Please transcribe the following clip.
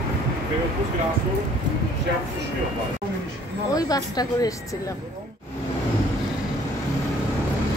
ওই বাসটা করে এসেছিলাম।